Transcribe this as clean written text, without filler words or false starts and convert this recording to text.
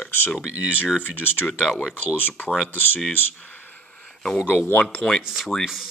It'll be easier if you just do it that way. Close the parentheses. And we'll go 1.34.